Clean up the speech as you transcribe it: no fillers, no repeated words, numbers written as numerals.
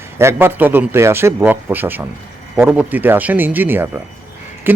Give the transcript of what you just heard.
একবার তদন্তে আসে ব্লক প্রশাসন, পরবর্তীতে আসেন ইঞ্জিনিয়াররা।